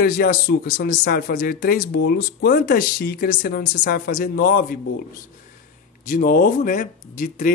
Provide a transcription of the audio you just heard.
De açúcar são necessários fazer 3 bolos, quantas xícaras serão necessárias fazer 9 bolos? De novo, né? De